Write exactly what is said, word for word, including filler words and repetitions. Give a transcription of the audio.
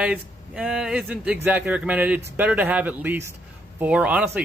Eh, isn't exactly recommended. It's better to have at least four. Honestly,